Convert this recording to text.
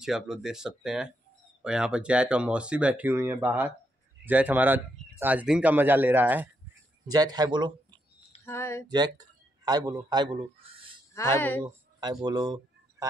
पीछे आप लोग देख सकते हैं। और यहाँ पर जैक और मौसी बैठी हुई हैं बाहर। जैक हमारा आज दिन का मज़ा ले रहा है। जैक हाय बोलो। हाय। जैक हाय बोलो, हाय बोलो, हाय बोलो, हाय बोलो।